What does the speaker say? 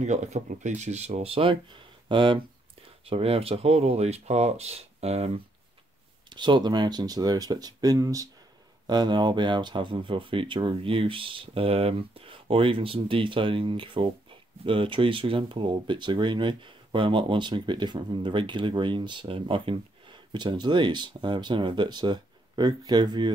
Got a couple of pieces or so. So we're able to hoard all these parts, sort them out into their respective bins, and then I'll be able to have them for future use, or even some detailing for trees, for example, or bits of greenery, where I might want something a bit different from the regular greens. I can return to these. But anyway, that's a very quick overview.